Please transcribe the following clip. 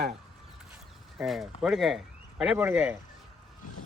போடுங்க, பணம் போடுங்க.